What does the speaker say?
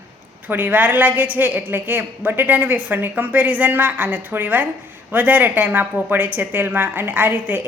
થોડી વાર લાગે છે, એટલે કે બટેટાની વેફરની કમ્પેરિઝનમાં આને થોડી વાર વધારે ટાઈમ આપવો પડે છે તેલમાં. અને આ રીતે.